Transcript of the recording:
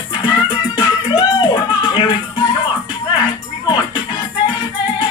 Woo! Here we go. Come on, Matt, where you going?